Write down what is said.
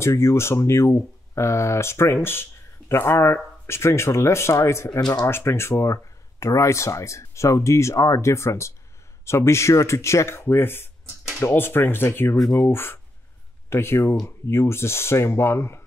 To use some new springs. There are springs for the left side and there are springs for the right side. So these are different. So be sure to check with the old springs that you remove that you use the same one.